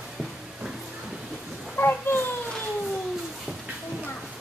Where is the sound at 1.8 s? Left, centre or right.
Left.